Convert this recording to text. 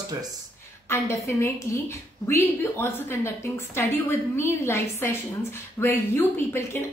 Stress. And definitely, we'll be also conducting Study With Me live sessions where you people can